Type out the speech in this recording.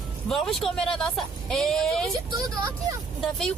Vamos comer a nossa... De tudo, ó, aqui, ó. Ainda veio.